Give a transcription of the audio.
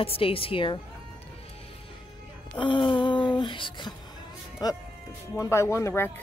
That stays here. Up one by one, the rack.